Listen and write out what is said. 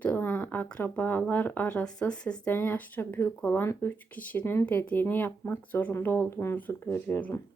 Akrabalar arası sizden yaşça büyük olan 3 kişinin dediğini yapmak zorunda olduğunuzu görüyorum.